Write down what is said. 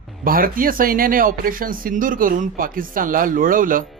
भारतीय सैन्याने ऑपरेशन सिंदूर करून पाकिस्तानला लोळवलं.